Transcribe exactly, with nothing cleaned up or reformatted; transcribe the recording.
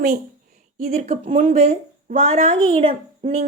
இதற்கு முன்பு வாராகியிடம் நீங்கள்.